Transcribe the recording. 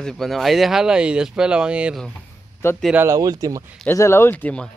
Si ponemos, ahí déjala y después la van a ir. Esto tira la última. Esa es la última.